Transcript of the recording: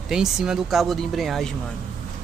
Tem em cima do cabo de embreagem, mano.